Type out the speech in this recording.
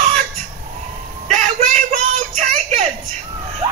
That we won't take it.